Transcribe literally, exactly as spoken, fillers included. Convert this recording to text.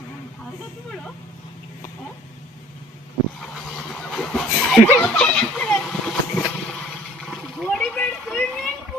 আর কত বড়? গরিবের সুইমিং।